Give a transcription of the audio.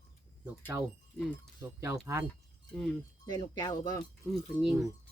นกเจ้า อืม นกเจ้าพันธุ์ อืม ได้นกเจ้าบ่ อืมเพิ่นยิง